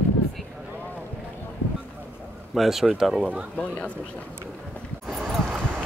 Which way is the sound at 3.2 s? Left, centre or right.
Centre.